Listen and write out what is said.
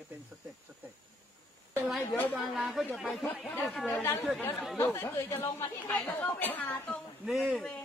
เป็น step step เป็นไรเดี๋ยวดาราก็จะไปทุกจุดเลยไปช่วยกันถ่ายรูป น้องตุ๋ยจะลงมาที่ไหน เราไปหาตรง นี่